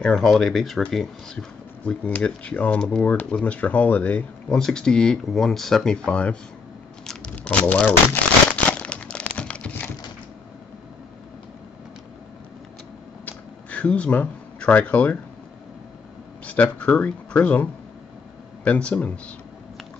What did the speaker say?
Aaron Holiday base rookie. Let's see if we can get you on the board with Mr. Holiday. 168, 175 on the Lowry. Kuzma, tricolor. Steph Curry, Prism. Ben Simmons.